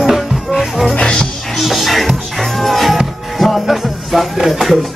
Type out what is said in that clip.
Thomas. Stop that, because